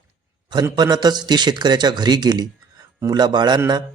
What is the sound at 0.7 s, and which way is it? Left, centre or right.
Speech, right.